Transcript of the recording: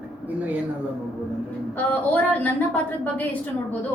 ಇನ್ನು ಏನೆಲ್ಲ ನೋಡ್ಬೋದು ಅಂದ್ರೆ? ಓವರ್ ಆಲ್ ನನ್ನ ಪಾತ್ರದ ಬಗ್ಗೆ ಎಷ್ಟು ನೋಡ್ಬೋದು.